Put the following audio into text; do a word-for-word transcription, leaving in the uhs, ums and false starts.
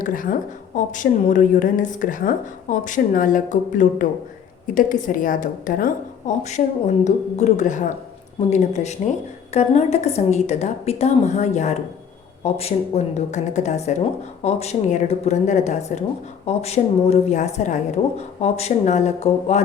ಗ್ರಹ, ಆಪ್ಷನ್ ಮೂರು ಯುರೇನಸ್ ಗ್ರಹ, ಆಪ್ಷನ್ ನಾಲ್ಕು ಪ್ಲೂಟೋ. ಇದಕ್ಕೆ ಸರಿಯಾದ ಉತ್ತರ ಆಪ್ಷನ್ ಒಂದು ಗುರುಗ್ರಹ. ಮುಂದಿನ ಪ್ರಶ್ನೆ, ಕರ್ನಾಟಕ ಸಂಗೀತದ ಪಿತಾಮಹ ಯಾರು? ಆಪ್ಷನ್ ಒಂದು ಕನಕದಾಸರು, ಆಪ್ಷನ್ ಎರಡು ಪುರಂದರದಾಸರು, ಆಪ್ಷನ್ ಮೂರು ವ್ಯಾಸರಾಯರು, ಆಪ್ಷನ್ ನಾಲ್ಕು.